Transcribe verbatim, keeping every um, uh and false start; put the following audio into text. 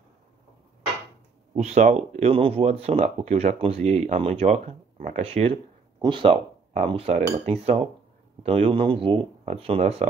O sal eu não vou adicionar, porque eu já cozinhei a mandioca, a macaxeira, com sal. A mussarela tem sal, então eu não vou adicionar sal.